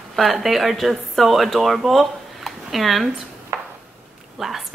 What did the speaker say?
But they are just so adorable. And last